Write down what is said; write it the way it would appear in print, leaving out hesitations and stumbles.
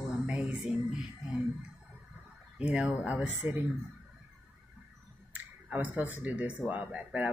Amazing. And, you know, I was supposed to do this a while back, but I